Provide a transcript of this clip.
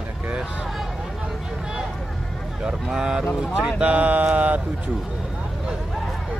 Ya guys. Dharma Rucitra 7.